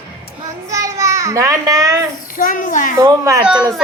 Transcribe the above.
મંગળવાર. ના ના. સોમવાર. સોમવાર. ચલો.